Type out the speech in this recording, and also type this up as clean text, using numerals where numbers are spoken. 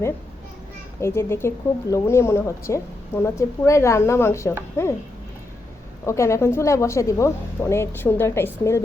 এই যে দেখে খুব লোভনীয় মনে হচ্ছে, মনে হচ্ছে পুরাই রান্না মাংস। হ্যাঁ, ওকে আমি এখন চুলায় বসে দিব। অনেক সুন্দর একটা স্মেল।